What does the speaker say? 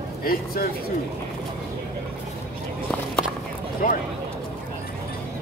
8 serves 2. Short.